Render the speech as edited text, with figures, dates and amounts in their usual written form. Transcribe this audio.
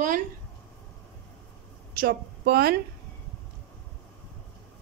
54.